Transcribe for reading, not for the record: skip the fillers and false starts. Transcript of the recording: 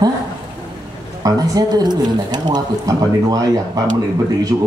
Hah? Saya teu eureun dagang moal peuting. Apa di wayang, Pak mun penting isuk.